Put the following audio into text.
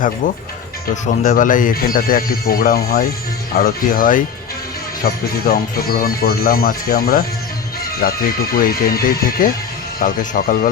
থাকবো। তো সন্ধ্যাবেলায় এখানটাতে একটি প্রোগ্রাম হয়, আরতি হয়, সব কিছুতে অংশগ্রহণ করলাম আজকে আমরা। রাত্রিটুকু এই টেন্টেই থেকে কালকে সকালবেলা।